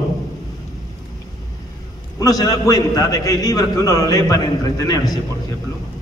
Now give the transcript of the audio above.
Uno se da cuenta de que hay libros que uno lo lee para entretenerse, por ejemplo.